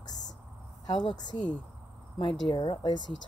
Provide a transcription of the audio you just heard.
How looks he, my dear? Is he